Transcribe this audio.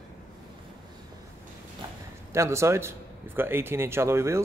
Down the side, you've got 18-inch alloy wheels.